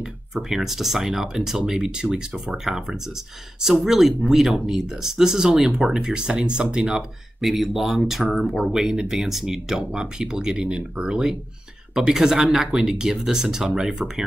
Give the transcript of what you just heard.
For parents to sign up until maybe 2 weeks before conferences. So really, we don't need this. This is only important if you're setting something up maybe long-term or way in advance and you don't want people getting in early. But because I'm not going to give this until I'm ready for parents